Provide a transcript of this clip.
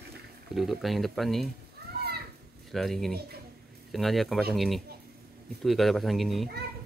Kedudukan yang depan ni selari gini. Setengah dia akan pasang gini. Itu kalau pasang gini.